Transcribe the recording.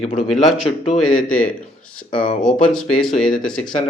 ఇప్పుడు విల్లా చుట్టూ ఏదైతే ఓపెన్ స్పేస్ ఏదైతే 600.